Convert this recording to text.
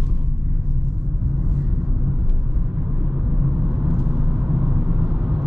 (no speech)